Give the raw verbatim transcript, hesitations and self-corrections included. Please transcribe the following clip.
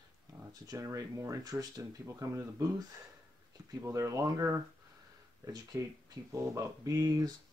uh, to generate more interest in people coming to the booth, keep people there longer, educate people about bees.